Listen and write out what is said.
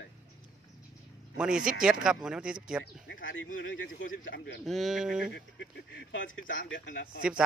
มื้อนี้ 17 ครับ มื้อนี้วันที่ 17 ยังขาดอีกมื้อนึงจังสิครบ 13 เดือน พอ 13 เดือนแล้ว